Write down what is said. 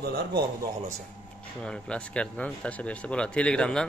Savdolar bor, xudo xohlasa. Tushunarli, plastik kartadan tashlab bersa bo'ladi. Telegramdan.